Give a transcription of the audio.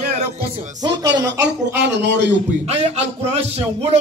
Yɛrɛ kosɔn. Tõnd karema alqur'ana noorã yopoe. An ye alikuranɛ siɲɛ 7.